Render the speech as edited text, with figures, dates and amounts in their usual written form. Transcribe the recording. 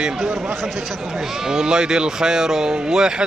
4 5 يتشاركوا فيها. والله يدير الخير. وواحد.